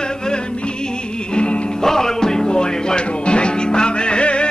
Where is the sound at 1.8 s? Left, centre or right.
Centre.